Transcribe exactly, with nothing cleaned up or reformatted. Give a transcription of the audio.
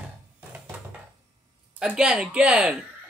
Again, again.